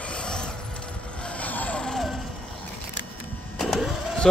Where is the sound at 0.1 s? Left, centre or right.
Centre.